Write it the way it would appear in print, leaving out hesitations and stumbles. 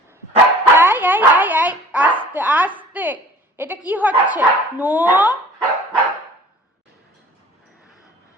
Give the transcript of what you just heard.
এই এই এই এই, আস্তে আস্তে, এটা কি হচ্ছে? নো।